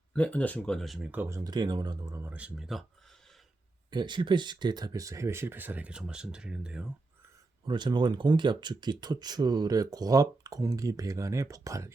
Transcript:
네, 안녕하십니까, 안녕하십니까. 고정들이 너무나 너무나 많으십니다. 예, 실패 지식 데이터베이스 해외 실패 사례 계속 말씀드리는데요. 오늘 제목은 공기 압축기 토출의 고압 공기 배관의 폭발.